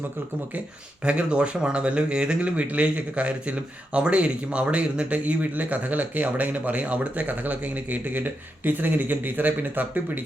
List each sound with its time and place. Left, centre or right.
1.0 s speech: centre